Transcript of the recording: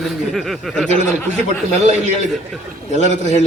ನಿಮಗೆ ಅಂತೇಳಿ ನಾನು ಖುಷಿ ಪಟ್ಟು ಮೆಲ್ಲ ಇಲ್ಲಿ ಹೇಳಿದೆ, ಎಲ್ಲರ ಹತ್ರ ಹೇಳಿ.